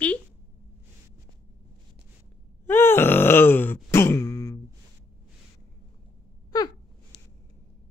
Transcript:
Boom.